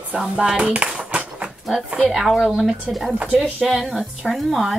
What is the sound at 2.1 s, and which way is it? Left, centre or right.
A woman's voice, centre.